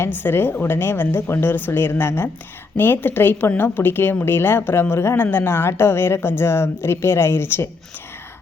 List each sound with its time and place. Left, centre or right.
0.0 s a woman's voice: left